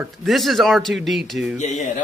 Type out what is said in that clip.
This is R2-D2. Yeah.